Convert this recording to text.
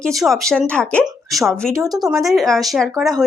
কিছু অপশান থাকে। সব ভিডিও তো তোমাদের শেয়ার করা হয়ে।